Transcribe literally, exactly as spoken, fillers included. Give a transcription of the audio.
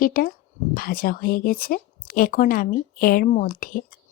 এটা ভাজা হয়ে গেছে। এখন আমি এর মধ্যে।